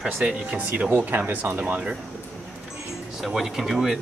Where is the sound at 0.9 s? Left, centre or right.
Right.